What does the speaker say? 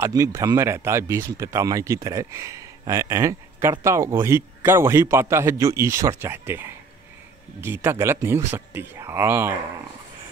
आदमी भ्रम में रहता है, भीष्म पितामह की तरह करता वही, कर वही पाता है जो ईश्वर चाहते हैं। गीता गलत नहीं हो सकती। हाँ।